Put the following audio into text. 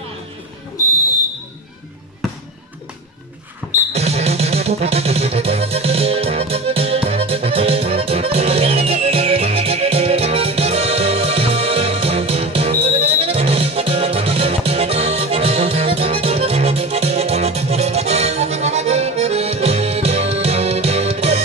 (no speech)